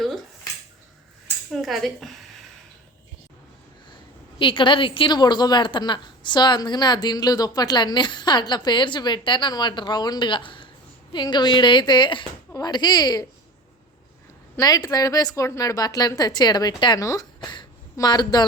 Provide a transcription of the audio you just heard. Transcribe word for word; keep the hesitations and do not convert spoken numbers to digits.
ఇంకా అది ఇక్కడ రిక్కీని పడుకోబెడుతున్నా. సో అందుకని ఆ దిండ్లు దుప్పట్లు అన్నీ అట్లా పేర్చి పెట్టాను అనమాట రౌండ్గా. ఇంకా వీడైతే వాడికి నైట్ తడిపేసుకుంటున్నాడు బట్టలన్నీ తెచ్చి ఎడబెట్టాను, మారుద్దాం.